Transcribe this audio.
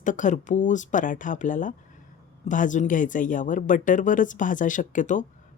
तर खरपूस पराठा आपल्याला भाजून घ्यायचा आहे यावर. बटरवरच भाजा शक्यतो.